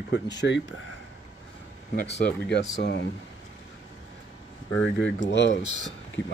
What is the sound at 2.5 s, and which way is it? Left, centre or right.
Speech, left.